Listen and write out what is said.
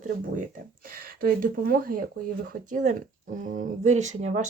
Потребуєте. Тої допомоги, якої ви хотіли, вирішення ваших.